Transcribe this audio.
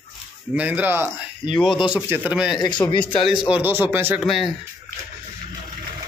महिंद्रा यूओ 275 में 120 40 और 265 में।